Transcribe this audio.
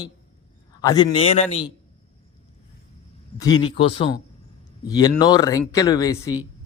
అది నేనని దీనికోసం ఎన్నో రెంకెలు వేసి.